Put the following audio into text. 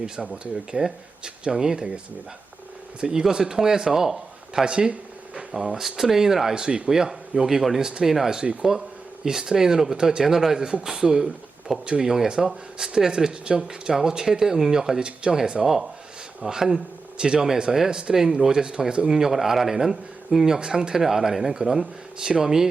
145도 이렇게 측정이 되겠습니다. 그래서 이것을 통해서 다시 strain을 알 수 있고요. 여기 걸린 strain을 알 수 있고 이 strain으로부터 generalized Hooke's 법칙을 이용해서 스트레스를 측정하고 최대 응력까지 측정해서 한 지점에서의 strain rosette을 통해서 응력을 알아내는, 응력 상태를 알아내는 그런 실험이.